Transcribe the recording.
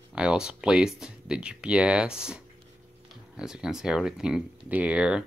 I also placed the GPS, as you can see everything there.